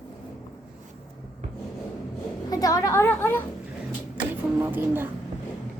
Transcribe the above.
Hadi ara ara ara. Telefonumu alayım da.